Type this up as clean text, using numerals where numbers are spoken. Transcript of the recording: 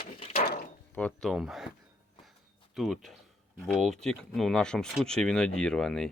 Потом тут болтик. Ну, в нашому случае він одірваний.